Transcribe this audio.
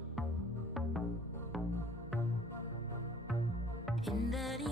In the